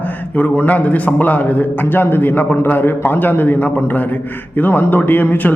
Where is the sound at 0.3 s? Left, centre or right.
Left.